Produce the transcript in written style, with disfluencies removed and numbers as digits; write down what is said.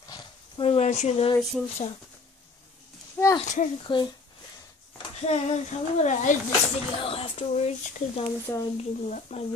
We're watching the other team, so yeah, technically. And I'm gonna edit this video afterwards because I'm throwing my